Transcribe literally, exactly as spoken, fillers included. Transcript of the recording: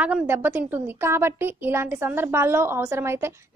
భాగం దెబ్బతింటుంది. కాబట్టి ఇలాంటి సందర్భాల్లో అవసరమైతే.